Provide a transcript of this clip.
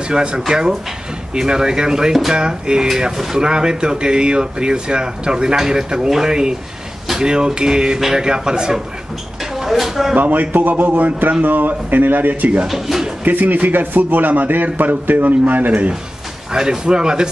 Ciudad de Santiago y me radiqué en Renca, afortunadamente, porque he vivido experiencias extraordinarias en esta comuna y creo que me voy a quedar para siempre. Vamos a ir poco a poco entrando en el área chica. ¿Qué significa el fútbol amateur para usted, don Ismael Araya? A ver, el fútbol amateur.